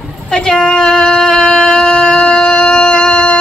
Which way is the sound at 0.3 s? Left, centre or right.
Left.